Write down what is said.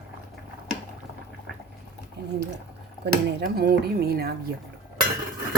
இந்த கொஞ்ச நேரம் மூடி மீன் ஆவியப்படும்.